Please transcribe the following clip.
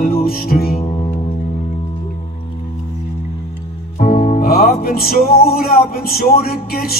Street. I've been told to get.